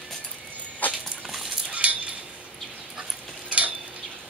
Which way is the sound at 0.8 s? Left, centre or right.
Left.